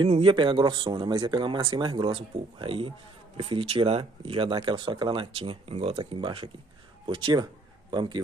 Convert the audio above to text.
Não ia pegar grossona, mas ia pegar uma massinha mais grossa um pouco. Aí preferi tirar e já dar só aquela natinha, igual tá aqui embaixo aqui. Positiva? Vamos que